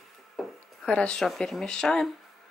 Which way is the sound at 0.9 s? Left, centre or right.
Centre.